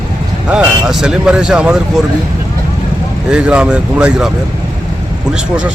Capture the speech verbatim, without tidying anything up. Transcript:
হ্যাঁ, আর সেলিম বাড়ি এসে আমাদের কর্মী এই গ্রামে, কুমড়াই গ্রামের পুলিশ প্রশাসন।